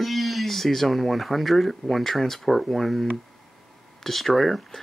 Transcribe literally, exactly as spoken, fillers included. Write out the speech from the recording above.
C-Zone one hundred, one transport, one destroyer.